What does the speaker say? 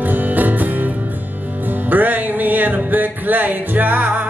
Bring me in a big clay jar.